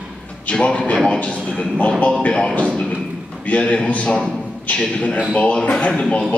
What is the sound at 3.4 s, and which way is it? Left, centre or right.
A man's voice, left.